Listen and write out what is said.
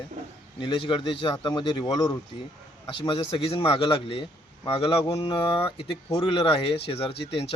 निलेश गडदेच्या हातामध्ये रिव्हॉल्वर होती. अशी माझ्या सगळीजण मागं लागले. मागं लागून इथे एक फोर व्हीलर आहे शेजारची, त्यांच्या.